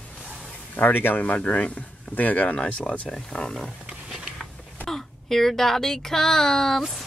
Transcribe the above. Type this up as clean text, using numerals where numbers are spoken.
I already got me my drink. I think I got a nice latte. I don't know. Here Daddy comes.